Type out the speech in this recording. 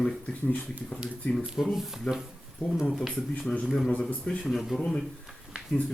Технічних і фортифікаційних споруд для повного та всебічного інженерного забезпечення оборони Кінської.